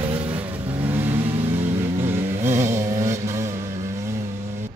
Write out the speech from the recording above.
(no speech)